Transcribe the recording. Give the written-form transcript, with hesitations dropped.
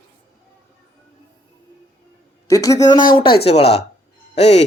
तिथली तिथं नाही उठायचं बाळा. ए.